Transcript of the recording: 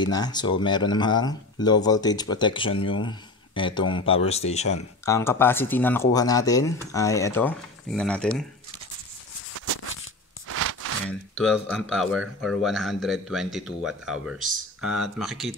Na. So meron namang low voltage protection yung etong power station. Ang capacity na nakuha natin ay ito. Tingnan natin. Ayan, 12 amp hour or 122 watt hours. At makikita